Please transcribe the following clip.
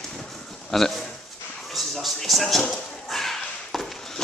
And this is absolutely essential.